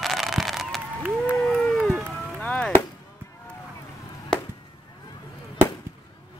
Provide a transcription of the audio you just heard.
Woo! Nice.